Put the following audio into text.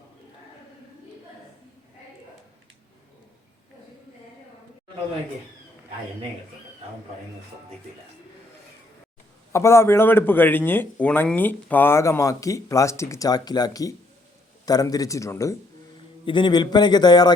ആ എന്നെ കേട്ടുണ്ട്, അവൻ പറയുന്നത് ശ്രദ്ധിക്കില്ല. അപ്പോൾ ആ വിളവെടുപ്പ് കഴിഞ്ഞ് ഉണങ്ങി പാകമാക്കി പ്ലാസ്റ്റിക് ചാക്കിലാക്കി തരംതിരിച്ചിട്ടുണ്ട്. ഇതിന് വിൽപ്പനയ്ക്ക് തയ്യാറാക്കി.